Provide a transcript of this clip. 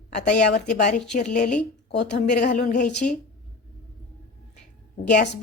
आता यावरती बारीक चिरलेली कोथिंबीर घालून घ्यायची. गॅस.